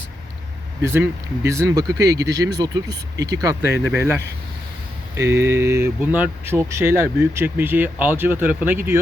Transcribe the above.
Bizim Bakırköy'e gideceğimiz otobüs iki katlı hem de beyler. Bunlar çok şeyler. Büyükçekmece'ye Alcıva tarafına gidiyor.